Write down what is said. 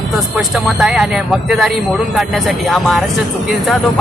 आमचं स्पष्ट मत आहे आणि मक्तेदारी मोडून काढण्यासाठी हा महाराष्ट्र चुकीचा जो.